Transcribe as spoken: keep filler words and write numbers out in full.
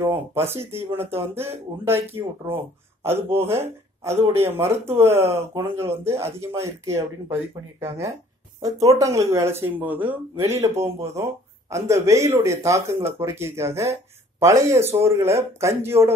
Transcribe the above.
பசி தீவனத்தை வந்து உண்டாக்கி விட்டுரும். அது போக அதோடைய மருத்துவ குணங்கள் வந்து அதிகமாக இருக்குது அப்படின்னு பதிவு பண்ணியிருக்காங்க. அது தோட்டங்களுக்கு வேலை செய்யும் போதும் வெளியில் போகும்போதும் அந்த வெயிலுடைய தாக்கங்களை குறைக்கிறதுக்காக பழைய சோறுகளை கஞ்சியோட.